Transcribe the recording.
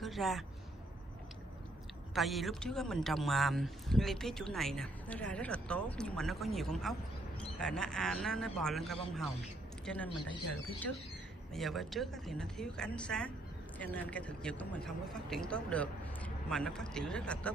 Có ra. Tại vì lúc trước mình trồng ngay phía chỗ này nè, nó ra rất là tốt, nhưng mà nó có nhiều con ốc và nó bò lên cây bông hồng, cho nên mình đã dời phía trước. Bây giờ phía trước thì nó thiếu cái ánh sáng, cho nên cây thực dược của mình không có phát triển tốt được, mà nó phát triển rất là tốt.